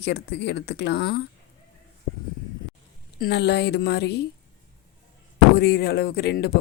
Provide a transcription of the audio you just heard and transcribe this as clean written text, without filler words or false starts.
பொரிக்கிறதுக்கு எடுத்துக்கலாம். நல்லா இது மாதிரி பொரியிற அளவுக்கு ரெண்டு.